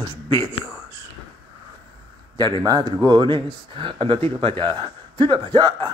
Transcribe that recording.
Vídeos. Ya no hay madrugones. Anda, tira para allá. Tira para allá.